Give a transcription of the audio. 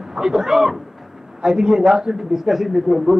I think he has asked you to discuss it with your guru.